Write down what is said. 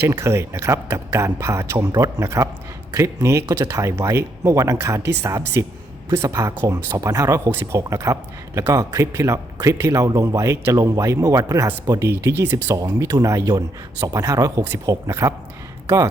ช่นเคยนะครับกับการพาชมรถนะครับ คลิปนี้ก็จะถ่ายไว้เมื่อวันอังคารที่ 30 พฤษภาคม 2566 นะครับ แล้วก็คลิปที่เราลงไว้จะลงไว้เมื่อวันพฤหัสบดีที่ 22 มิถุนายน 2566 นะครับ ก็